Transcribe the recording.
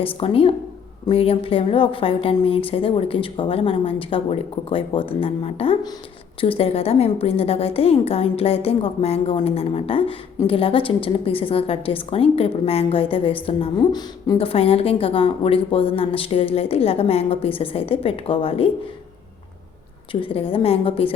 వేసుకొని మీడియం ఫ్లేమ్లో ఒక 5-10 మినిట్స్ అయితే ఉడికించుకోవాలి. మనకు మంచిగా కుక్ అయిపోతుంది అనమాట. చూస్తారు కదా, మేము ఇప్పుడు ఇందులోకి అయితే ఇంకా ఇంట్లో అయితే ఇంకొక మ్యాంగో ఉండిందనమాట. ఇంక ఇలాగా చిన్న చిన్న పీసెస్గా కట్ చేసుకొని ఇంకా ఇప్పుడు మ్యాంగో అయితే వేస్తున్నాము. ఇంకా ఫైనల్గా ఇంకా ఉడికిపోతుంది అన్న స్టేజ్లో అయితే ఇలాగ మ్యాంగో పీసెస్ అయితే పెట్టుకోవాలి. చూసారు కదా, మ్యాంగో పీసెస్.